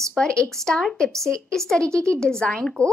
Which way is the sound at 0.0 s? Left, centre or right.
Centre.